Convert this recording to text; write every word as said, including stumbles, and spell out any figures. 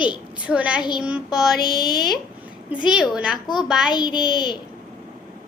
দেখছো না হিম পড়ে, যেও না কো বাইরে।